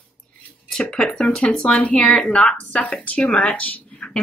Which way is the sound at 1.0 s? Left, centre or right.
Centre.